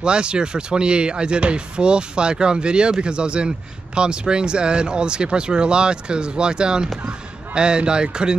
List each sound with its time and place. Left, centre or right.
0.0 s speech: right